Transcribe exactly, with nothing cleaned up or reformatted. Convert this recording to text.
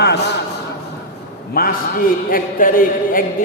মাস মাস কি এক তারিখ একদিন?